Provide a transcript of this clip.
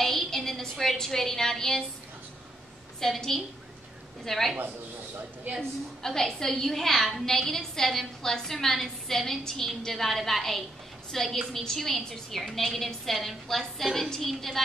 8, and then the square root of 289 is 17. Is that right? Yes. Okay, so you have negative 7 plus or minus 17 divided by 8. So that gives me two answers here. Negative 7 plus 17 divided